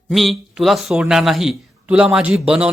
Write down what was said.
मी तुला सोडणार नाही, तुला माझी बनवणार.